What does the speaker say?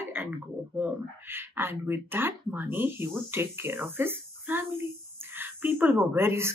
And go home. And with that money, he would take care of his family. People were very